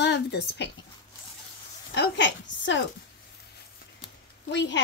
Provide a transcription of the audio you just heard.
Love this painting. Okay, so we